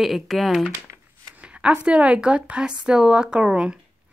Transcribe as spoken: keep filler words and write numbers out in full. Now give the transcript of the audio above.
Again. After I got past the locker room.